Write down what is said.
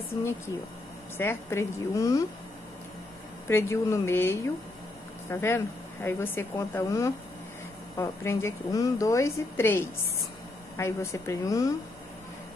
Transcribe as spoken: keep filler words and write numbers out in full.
Aqui, ó, certo? Prendi um, prendi um no meio, tá vendo? Aí você conta um, ó, prendi aqui, um, dois e três. Aí você prende um,